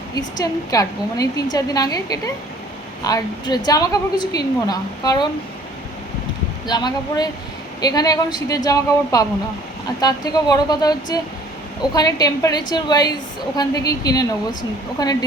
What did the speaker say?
Eastern কাটবো, মানে এই 3-4 দিন আগে কেটে। আর জামা কাপড় কিছু কিনবো না, কারণ জামা কাপড়ে এখানে এখন শীতের জামা কাপড় পাবো না। আর তার থেকেও বড়ো কথা হচ্ছে ওখানে টেম্পারেচার ওয়াইজ ওখান থেকেই কিনে নেবো। ওখানে।